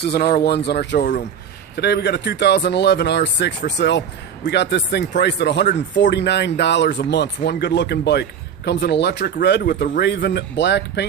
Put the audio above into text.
And R1s on our showroom. Today we got a 2011 R6 for sale. We got this thing priced at $149 a month. One good looking bike. Comes in electric red with the Raven black paint.